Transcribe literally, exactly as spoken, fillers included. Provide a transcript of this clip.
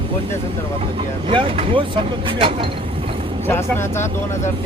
कोणत्या संदर्भात जी आर? या रोज समजा तुम्ही आता शासनाचा दोन हजार.